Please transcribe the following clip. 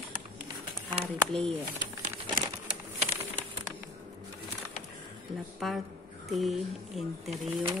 A replayer. La parte interior.